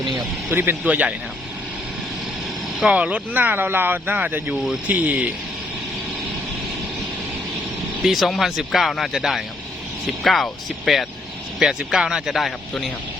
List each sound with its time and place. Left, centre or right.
0.5 s speech: right
2.8 s speech: centre
8.0 s speech: centre